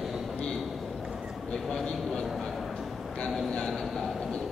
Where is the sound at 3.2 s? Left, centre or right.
Left.